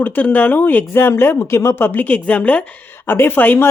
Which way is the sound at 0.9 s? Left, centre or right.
Left.